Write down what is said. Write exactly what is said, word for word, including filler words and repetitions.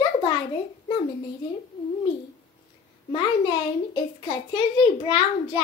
Joe Biden nominated me. My name is Ketanji Brown Jackson.